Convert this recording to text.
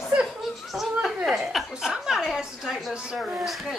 So full of it. Well, somebody has to take little Shirley to school.